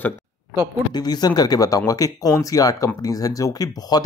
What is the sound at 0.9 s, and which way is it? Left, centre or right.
Speech, left.